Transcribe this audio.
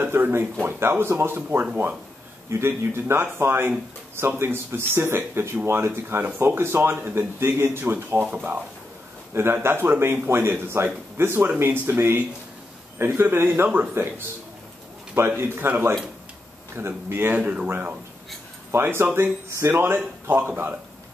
Third main point. That was the most important one. You did not find something specific that you wanted to kind of focus on and then dig into and talk about. And that's what a main point is. It's like, this is what it means to me. And it could have been any number of things. But it kind of meandered around. Find something, sit on it, talk about it.